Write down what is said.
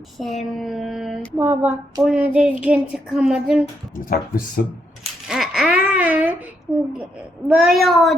Şimdi baba, bunu düzgün tıkamadım. Ne takmışsın? Aa, böyle oldu.